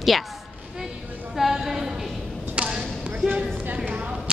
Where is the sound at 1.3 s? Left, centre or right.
Centre.